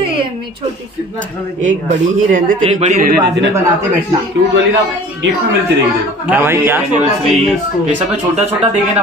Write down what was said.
चाहिए हमें छोटी सी। एक बड़ी ही रहने दे, एक बड़ी रहने देते बाद में बनाते बैठना। क्यूट वाली ना गिफ्ट में मिलती रहेगी। क्या भाई, क्या? एनिवर्सरी ये सब में छोटा छोटा देंगे ना।